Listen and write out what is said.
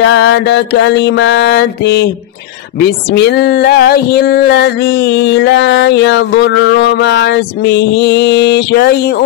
كلماته. بسم الله الذي لا يضر مع اسمه شيء.